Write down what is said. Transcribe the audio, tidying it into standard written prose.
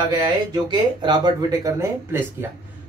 गया है जो कि रॉबर्ट विटेकर ने प्लेस किया।